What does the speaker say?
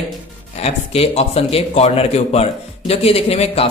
Apps के option के corner के ऊपर, जो कि देखने में काफी।